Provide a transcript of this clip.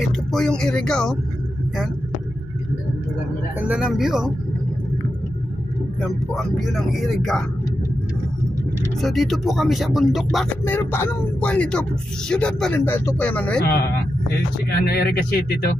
Ito po yung Iriga, oh. Yan. Ganda ng view, oh. Yan po ang view ng Iriga. So dito po kami sa bundok. Bakit meron pa anong buwan nito? Siyudad pa rin ba ito, Kuya Manuel? Oo. Ano, Iriga City to.